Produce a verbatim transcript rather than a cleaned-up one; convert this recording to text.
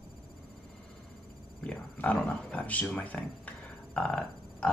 Yeah, I don't know. I'm just doing my thing. Uh,